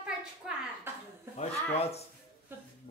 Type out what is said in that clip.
Parte 4. Parte 4.